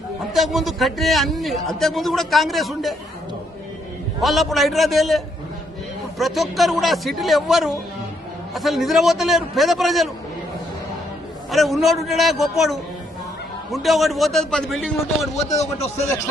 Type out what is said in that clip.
అంతకుముందు కట్టిన అన్ని, అంతకుముందు కూడా కాంగ్రెస్ ఉండే, వాళ్ళప్పుడు హైడ్రా తేలే. ఇప్పుడు ప్రతి ఒక్కరు కూడా సిటీలో ఎవ్వరు అసలు నిద్రపోతలేరు పేద ప్రజలు. అరే ఉన్నోడు ఉంటాడా గొప్పోడు, ఉంటే ఒకటి పోతుంది, 10 బిల్డింగ్లు ఉంటే ఒకటి పోతుంది, ఒకటి వస్తుంది.